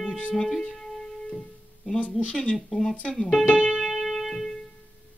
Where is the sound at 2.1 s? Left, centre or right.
Left.